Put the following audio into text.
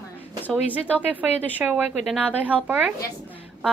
So is it okay for you to share work with another helper? Yes, ma'am.